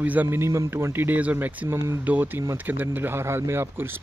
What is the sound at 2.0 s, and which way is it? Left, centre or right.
Speech, right.